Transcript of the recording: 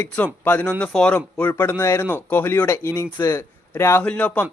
6ഉം 11 ഫോറും ഉൾപ്പെടുന്നതായിരുന്നു കോഹ്ലിയുടെ ഇന്നിംഗ്സ്. രാഹുലിനൊപ്പം